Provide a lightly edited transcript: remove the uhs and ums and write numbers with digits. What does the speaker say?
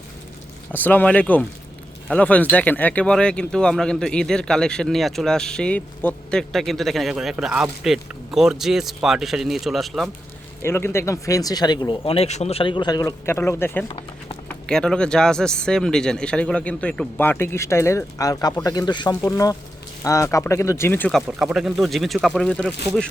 আসসালামু আলাইকুম। Hello friends, দেখেন একেবারে কিন্তু আমরা কিন্তু ঈদের কালেকশন নিয়ে চলে আসছি। প্রত্যেকটা কিন্তু দেখেন একেবারে update gorgeous party sari নিয়ে চলে আসলাম। এগুলো কিন্তু একদম ফেন্সি শাড়িগুলো, অনেক সুন্দর শাড়িগুলো। শাড়িগুলো ক্যাটালগ দেখেন, ক্যাটালগে যা আছে সেম ডিজাইন। এই শাড়িগুলো কিন্তু একটু বাটিক স্টাইলের, আর কাপড়টা কিন্তু সম্পূর্ণ কাপড়টা কিন্তু জিমিচু কাপড়, কাপড়টা কিন্তু জিমিচু কাপড়ের ভিতরে খুবই।